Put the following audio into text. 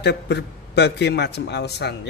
Ada berbagai macam alasan.